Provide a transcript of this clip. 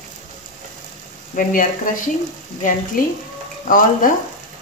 When we are crushing gently, all the